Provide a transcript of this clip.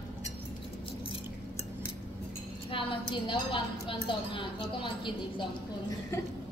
พามากินแล้ววันต่อมาเขาก็มากินอีกสองคน